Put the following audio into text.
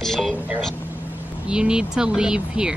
You need to leave here.